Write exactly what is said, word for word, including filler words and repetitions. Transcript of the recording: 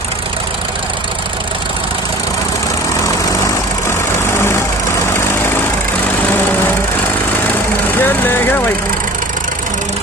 ये ले गया भाई।